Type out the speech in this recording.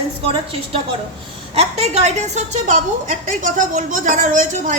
করার চেষ্টা করো। একটাই গাইডেন্স হচ্ছে বাবু, একটাই কথা বলবো, যারা রয়েছে ভাই।